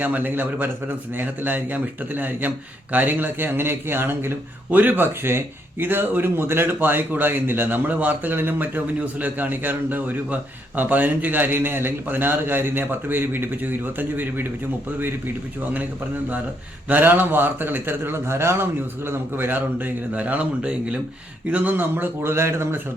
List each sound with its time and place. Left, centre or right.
0.0 s speech: right
16.9 s speech: right
21.5 s speech: right